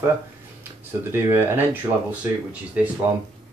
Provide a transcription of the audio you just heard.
So they do an entry-level suit, which is this one.